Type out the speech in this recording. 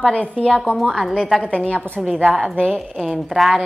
Aparecía como atleta que tenía posibilidad de entrar.